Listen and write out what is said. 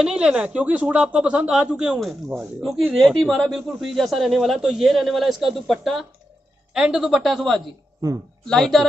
नहीं लेना है क्योंकि सूट आपको पसंद आ चुके हुए हैं, क्योंकि रेट ही हमारा बिल्कुल फ्री जैसा रहने वाला है। तो ये रहने वाला है इसका दुपट्टा and dupatta Subhash ji, light dark.